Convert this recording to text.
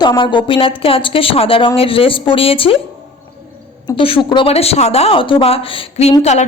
তো আমার গোপীনাথকে আজকে সাদা রঙের ড্রেস পরিয়েছি। তো শুক্রবারে সাদা অথবা ক্রিম কালার।